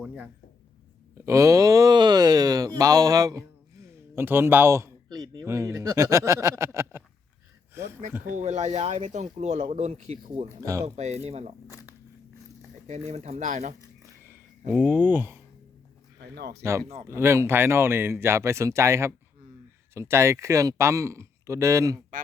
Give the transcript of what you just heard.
ผลยัง โอ้ยเบาครับ มันทนเบา กรีดนิ้วนี่เลย รถแมคโครเวลาย้ายไม่ต้องกลัวหรอกว่าโดนขีดข่วนไม่ต้องไปนี่มันหรอกแต่แค่นี้มันทำได้เนาะ โอ้ ภายนอกสี ครับ ภายนอก เรื่องภายนอกนี่อย่าไปสนใจครับ อืม สนใจเครื่องปั๊มตัวเดิน ปั๊ม